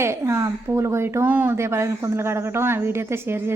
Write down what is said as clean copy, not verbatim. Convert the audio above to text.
పూలు కోయటం, దీపారాధన కుందులు కడగటం, ఆ వీడియో అయితే షేర్.